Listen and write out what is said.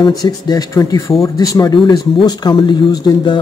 76-24. This module is most commonly used in the